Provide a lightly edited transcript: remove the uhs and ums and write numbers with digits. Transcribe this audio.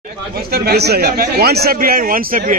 Yes, sir. Yeah. One step behind, one step behind.